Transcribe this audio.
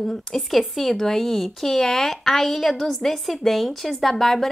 esquecido aí, que é A Ilha dos Dissidentes, da Bárbara